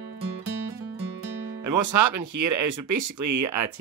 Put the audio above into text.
And what's happening here is we're basically